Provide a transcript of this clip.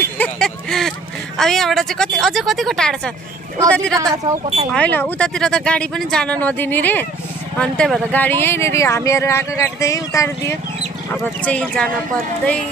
अब यहाँबाट चाहिँ कति अझै कतिको टाढो छ? उतातिर त होइन, उतातिर त गाडी पनि जान नदिने रे, अनि त्यही भएर गाडी यहीँनिर हामीहरू आएको गाडी त यहीँ उतारिदियो। अब चाहिँ जान पर्दै।